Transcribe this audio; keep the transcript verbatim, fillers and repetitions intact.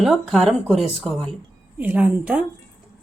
కారం కూరేసుకోవాలి. ఇలా అంతా.